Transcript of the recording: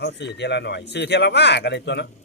เฮาซื้อเทียละหน่อยซื้อเทียละว่าก็ได้ตัวเนาะ